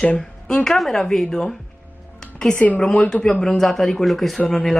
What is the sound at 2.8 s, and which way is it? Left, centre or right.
Speech, centre.